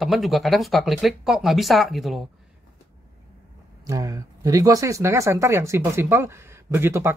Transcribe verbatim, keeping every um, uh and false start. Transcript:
Temen juga kadang suka klik-klik kok nggak bisa gitu loh. Nah, jadi gue sih sebenarnya senter yang simple-simple begitu pakai.